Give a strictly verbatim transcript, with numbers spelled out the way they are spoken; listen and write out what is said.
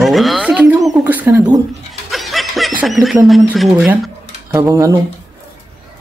Oo, sige na, maghugas ka na doon. Saglit lang naman siguro yan. Habang ano,